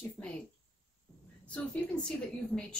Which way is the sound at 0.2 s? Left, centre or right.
Centre.